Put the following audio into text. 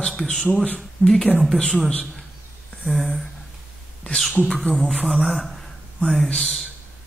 As pessoas, vi que eram pessoas, desculpe o que eu vou falar, mas